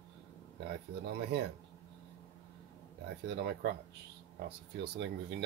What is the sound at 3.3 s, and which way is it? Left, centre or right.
Speech, right.